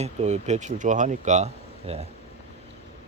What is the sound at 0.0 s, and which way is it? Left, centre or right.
Speech, right.